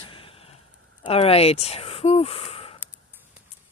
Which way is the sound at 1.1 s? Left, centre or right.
Left.